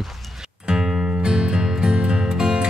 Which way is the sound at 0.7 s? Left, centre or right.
Right.